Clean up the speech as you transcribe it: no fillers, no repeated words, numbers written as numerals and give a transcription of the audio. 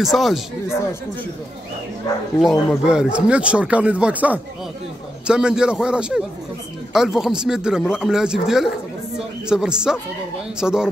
Dressage. Dressage كلشي. اللهم بارك. 8 شهور، carnet vaccin. آه كاين. الثمن ديال أخويا رشيد؟ 1500. 1500 درهم. رقم الهاتف ديالك؟ 06 06 49.